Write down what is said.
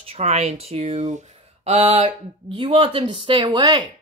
Trying to, you want them to stay away.